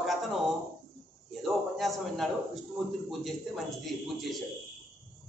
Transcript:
ఒక అతను ఏదో ఉపన్యాసం విన్నాడు, విష్ణుమూర్తిని పూజ చేస్తే మంచిది, పూజ చేశాడు.